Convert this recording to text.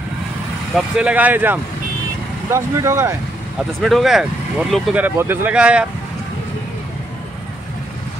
कब से लगा है जाम? 10 मिनट हो गए। 10 मिनट हो गए। और लोग तो कह रहे बहुत देर से लगा है यार।